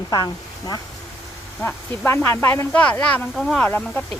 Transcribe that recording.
ฟังนะ 10 วันผ่านไปมันก็รากมันก็งอกแล้วมันก็ติด